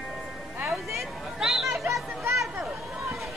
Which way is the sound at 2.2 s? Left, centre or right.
Right.